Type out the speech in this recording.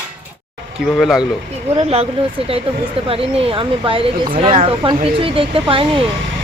কিভাবে লাগলো? কি করে লাগলো সেটাই তো বুঝতে পারিনি। আমি বাইরে গেছিলাম, তখন কিছুই দেখতে পাইনি।